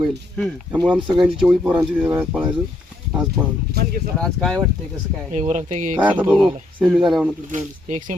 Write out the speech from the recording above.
बैल, त्यामुळे आम्ही सगळ्यांची 24 पोरांची त्याच्या गळ्यात पळायचं, आज पळालो. तर आज काय वाटतंय, कसं काय? काय आता बघू, सेमी झाल्यानंतर कळेल.